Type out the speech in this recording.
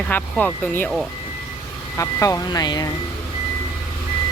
พับคอกตรงนี้ออก พับเข้าข้างในนะ